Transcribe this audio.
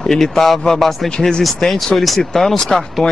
Ele estava bastante resistente, solicitando os cartões.